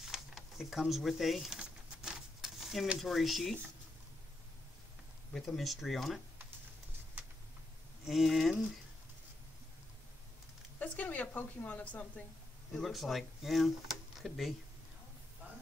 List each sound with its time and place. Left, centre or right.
0.1 s speech: centre
1.6 s a sound: centre
3.0 s speech: centre
5.3 s speech: centre
7.2 s a sound: right
8.1 s speech: centre
10.8 s a woman's voice: centre
12.7 s speech: centre